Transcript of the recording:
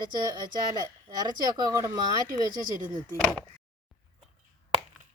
വെച്ചാൽ ഇറച്ചിയൊക്കെ അങ്ങോട്ട് മാറ്റി വെച്ചിരുന്ന് തിന്നും.